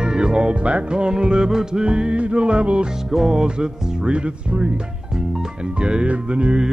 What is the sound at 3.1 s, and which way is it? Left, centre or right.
Speech, centre.